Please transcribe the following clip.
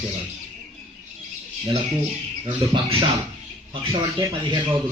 నెలకు 2 పక్షాలు. పక్షం అంటే 15 రోజులు.